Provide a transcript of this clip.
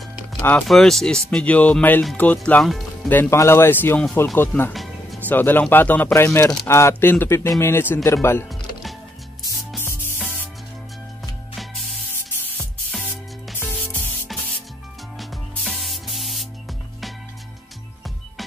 First is medyo mild coat lang. Then pangalawa is yung full coat na. So dalawang patong na primer, 10 to 15 minutes interval.